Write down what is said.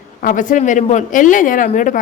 അവസരം വരുമ്പോൾ എല്ലാം ഞാൻ അമ്മയോട്.